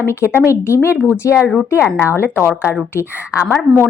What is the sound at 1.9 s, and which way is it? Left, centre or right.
Speech, left.